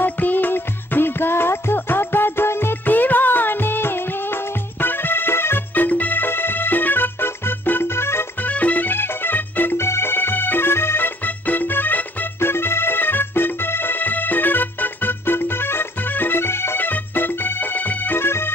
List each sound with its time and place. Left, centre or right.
0.0 s music: left
5.9 s music: left
8.4 s music: left
9.8 s music: left
11.2 s music: left